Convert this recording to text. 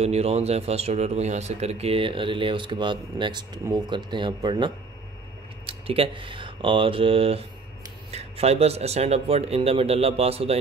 Neurons हैं first order, वो यहाँ से करके रिले, उसके बाद नेक्स्ट मूव करते हैं आप पढ़ना, ठीक है। और fibers ascend upward in the medulla, pass through the।